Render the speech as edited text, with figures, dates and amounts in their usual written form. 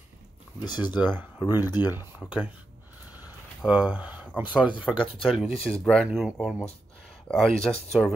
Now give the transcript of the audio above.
This is the real deal, okay? I'm sorry if I forgot to tell you, this is brand new almost. I just